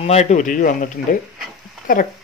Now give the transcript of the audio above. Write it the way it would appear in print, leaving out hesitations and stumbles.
നന്നായിട്ട് ഉരുകി വന്നിട്ടുണ്ട്. കറക്റ്റ്.